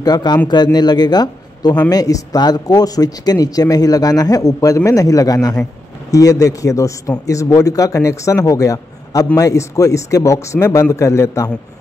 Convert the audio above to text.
का काम करने लगेगा। तो हमें इस तार को स्विच के नीचे में ही लगाना है, ऊपर में नहीं लगाना है। ये देखिए दोस्तों, इस बोर्ड का कनेक्शन हो गया। अब मैं इसको इसके बॉक्स में बंद कर लेता हूँ।